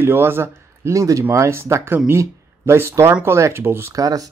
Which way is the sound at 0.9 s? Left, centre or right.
Right.